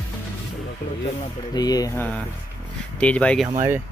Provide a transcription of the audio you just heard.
तो ये हाँ तेज भाई के हमारे।